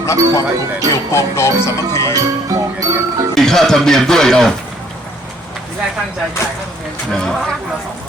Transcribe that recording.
รักความกลมเกลียวปองดองสามัคคี มีค่าธรรมเนียมด้วยเอา ทีแรกตั้งใจจ่ายค่าธรรมเนียม นะ ให้คู่ละ200